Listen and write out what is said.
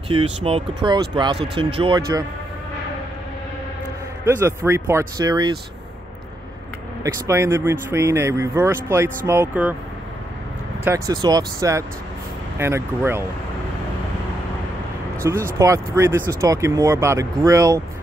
Q Smoker Pros, Braselton, Georgia. This is a three-part series explaining the difference between a reverse plate smoker, Texas offset, and a grill. So this is part three. This is talking more about a grill.